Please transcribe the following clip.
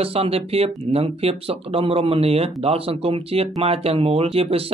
សន្តិភាព និងភាពសុខដុមរមនាដល់សង្គមជាតិខ្មែរទាំងមូល ជាពិសេស។